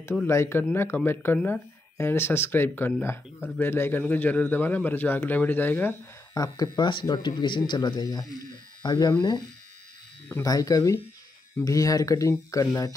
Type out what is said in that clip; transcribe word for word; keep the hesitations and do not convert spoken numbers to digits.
तो लाइक करना, कमेंट करना एंड सब्सक्राइब करना और बेल आइकन को ज़रूर दबाना। हमारा जो अगला वीडियो जाएगा आपके पास नोटिफिकेशन चला जाएगा। अभी हमने भाई का भी भी हेयर कटिंग करना है।